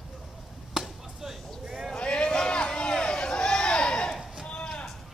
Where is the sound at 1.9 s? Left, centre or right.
Left.